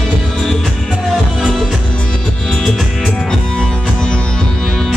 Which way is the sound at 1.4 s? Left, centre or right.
Centre.